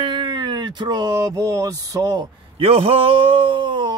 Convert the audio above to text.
들어보소. 여호.